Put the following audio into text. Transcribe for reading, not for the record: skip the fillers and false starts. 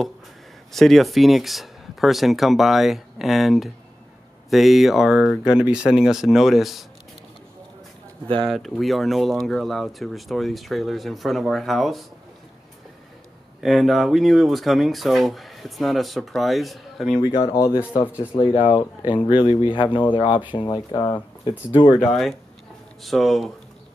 City of Phoenix person come by, and they are going to be sending us a notice that we are no longer allowed to restore these trailers in front of our house. And we knew it was coming, so it's not a surprise. I mean, we got all this stuff just laid out, and really we have no other option. Like, it's do or die. So